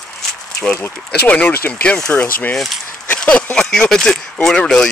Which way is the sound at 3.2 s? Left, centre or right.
Centre.